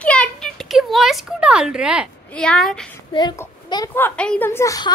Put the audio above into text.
Edit की voice क्यों डाल रहा है यार? मेरे को एकदम से।